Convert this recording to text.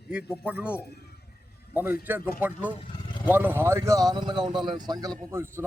ఈ దుప్పట్లు మనం ఇచ్చే దుప్పట్లు వాళ్ళు హాయిగా ఆనందంగా ఉండాలనే సంకల్పంతో ఇస్తున్నాం.